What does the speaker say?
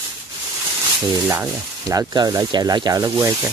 Thì lỡ cơ, lỡ chợ, lỡ quê chứ.